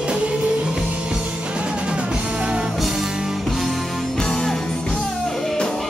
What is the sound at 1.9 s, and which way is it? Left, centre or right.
Music, centre.